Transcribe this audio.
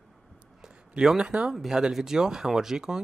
اليوم نحن بهذا الفيديو حنورجيكم.